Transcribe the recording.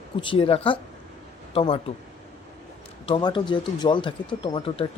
কুচিয়ে রাখা tomato. Tomato যেহেতু জল থাকে, তো টমাটোটা একটু।